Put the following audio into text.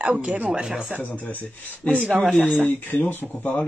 Ah ok, bon, on va faire ça. Très intéressé. Est-ce que les crayons sont comparables?